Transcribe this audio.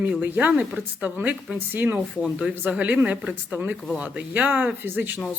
Я не представник пенсійного фонду і взагалі не представник влади. Я фізична